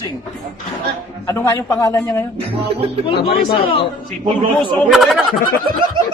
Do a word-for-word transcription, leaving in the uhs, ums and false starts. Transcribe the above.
Ano nga yung pangalan niya ngayon? Pulgoso. Si Pulgoso.